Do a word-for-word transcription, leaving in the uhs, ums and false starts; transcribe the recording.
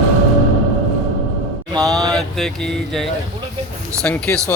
માત કી જય. શંખેશ્વર.